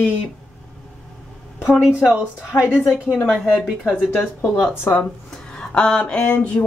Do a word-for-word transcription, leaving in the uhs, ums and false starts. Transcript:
The ponytail as tight as I can to my head because it does pull out some. Um, and you